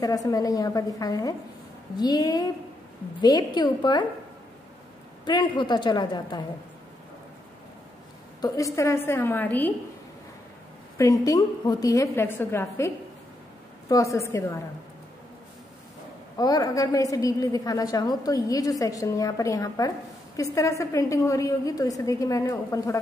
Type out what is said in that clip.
तरह से मैंने यहाँ पर दिखाया है, ये वेब के ऊपर प्रिंट होता चला जाता है। तो इस तरह से हमारी प्रिंटिंग होती है फ्लेक्सोग्राफिक प्रोसेस के द्वारा। और अगर मैं इसे डीपली दिखाना चाहूँ तो ये जो सेक्शन यहाँ पर किस तरह से प्रिंटिंग हो रही होगी, तो इसे देखिए मैंने ओपन थोड़ा।